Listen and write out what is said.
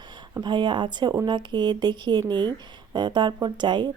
ভাইয়া আছে, ওনাকে দেখিয়ে নেই, তারপর যাই।